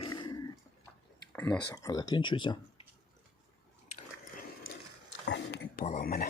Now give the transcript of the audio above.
У нас закінчується. Упала у мене.